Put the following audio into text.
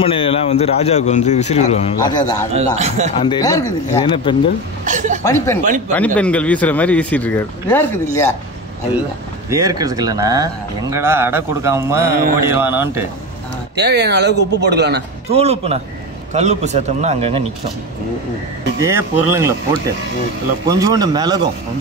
அரண்மனையிலலாம் வந்து ராஜாவுக்கு வந்து விசிறி விடுவாங்கல்ல, அந்த என்ன பெண்கள், பனிப்பெண்கள் வீசுற மாதிரி வீசிட்டு இருக்காரு. வேர்க்குது இல்லையா? வேர்க்கிறதுக்கு இல்லைண்ணா, எங்கடா அடை கொடுக்காம ஓடிடுவானோன்ட்டு. தேவையான அளவுக்கு உப்பு போட்டுக்கலாண்ணா. தூள் உப்புண்ணா, கல் உப்பு சேர்த்தோம்னா அங்கங்கே நிற்கும். இதே பொருளுங்களை போட்டு இதில் கொஞ்சோண்டு மிளகும்.